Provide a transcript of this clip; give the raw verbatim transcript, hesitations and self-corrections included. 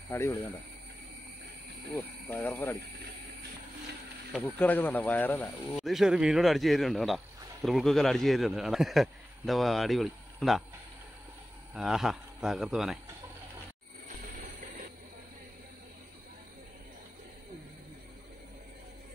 അടിപൊളി കണ്ട. ഓ തകർപ്പനടി. കുക്ക് കിടക്കുന്നുണ്ടോ വയറല്ല. പ്രതീക്ഷ ഒരു മീനോട് അടിച്ച് കയറിയിട്ടുണ്ട് കേട്ടോ. ത്രിപിൾ കുക്കൽ അടിച്ച് കയറിയിട്ടുണ്ട് കേട്ടോ. എന്താ അടിപൊളി കണ്ടാ. ആഹാ തകർത്ത് വേണേ.